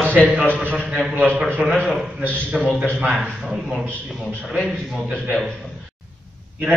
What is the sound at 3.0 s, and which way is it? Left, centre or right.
A man's voice, centre.